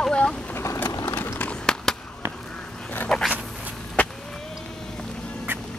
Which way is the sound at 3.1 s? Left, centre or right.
Centre.